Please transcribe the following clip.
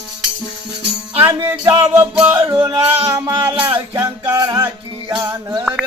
आम्ही जाव पळून आम्हाला शंकराची आनर.